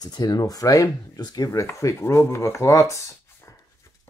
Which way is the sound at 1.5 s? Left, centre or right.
Left.